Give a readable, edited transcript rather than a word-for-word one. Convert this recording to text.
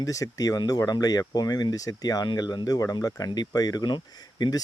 விந்து சக்தியை வந்து உடம்புல எப்போவுமே விந்து சக்தி ஆண்கள் வந்து உடம்புல கண்டிப்பாக இருக்கணும். விந்து.